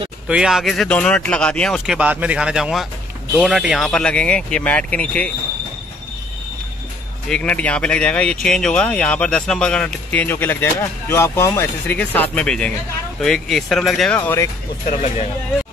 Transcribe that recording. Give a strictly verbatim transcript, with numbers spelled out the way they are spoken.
तो ये आगे से दोनों नट लगा दिए हैं, उसके बाद में दिखाना चाहूँगा दो नट यहाँ पर लगेंगे, ये मैट के नीचे एक नट यहाँ पे लग जाएगा, ये चेंज होगा, यहाँ पर दस नंबर का नट चेंज होके लग जाएगा, जो आपको हम एसेसरी के साथ में भेजेंगे। तो एक इस तरफ लग जाएगा और एक उस तरफ लग जाएगा।